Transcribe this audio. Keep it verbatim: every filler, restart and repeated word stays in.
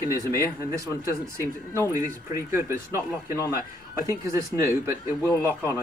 Mechanism here, and this one doesn't seem to, normally these are pretty good, but it's not locking on that. I think because it's new, but it will lock on.